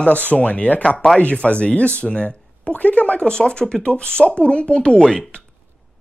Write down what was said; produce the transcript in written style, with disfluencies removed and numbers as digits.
Da Sony é capaz de fazer isso, né? Por que que a Microsoft optou só por 1.8?